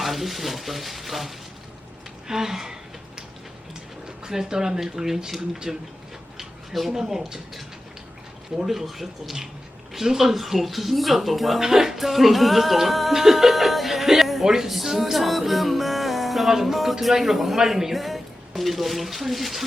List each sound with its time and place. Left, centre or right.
0.0 s speech: centre
2.2 s a man's voice: centre
4.0 s a man's voice: right
6.7 s speech: centre
7.1 s a man's voice: centre
8.6 s a man's voice: centre
11.6 s a man's voice: centre
11.9 s speech: centre
16.5 s a man's voice: centre
17.9 s speech: centre